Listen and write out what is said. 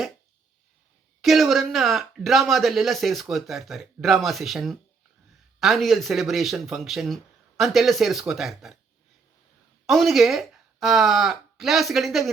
ಕೆಲವರನ್ನು ಡ್ರಾಮಾದಲ್ಲೆಲ್ಲ ಸೇರಿಸ್ಕೋತಾ ಇರ್ತಾರೆ. Drama session, annual celebration function ಅಂತೆಲ್ಲ ಸೇರಿಸ್ಕೋತಾ ಇರ್ತಾರೆ. ಅವನಿಗೆ ಆ ಕ್ಲಾಸ್ಗಳಿಂದ.